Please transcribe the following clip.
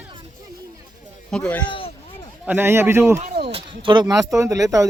શું કહેવાય, અને અહીંયા બીજું થોડોક નાસ્તો હોય ને તો લેતા આવજો.